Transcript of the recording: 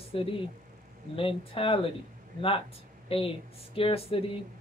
Mentality, not a scarcity.